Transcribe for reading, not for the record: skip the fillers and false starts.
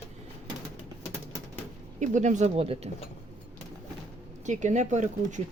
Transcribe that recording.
І будемо заводити. Тільки не перекручуйте.